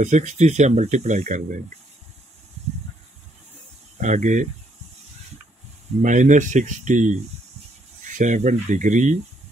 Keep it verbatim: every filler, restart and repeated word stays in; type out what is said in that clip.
Sixty से हम multiply कर देंगे। आगे minus sixty seven degree.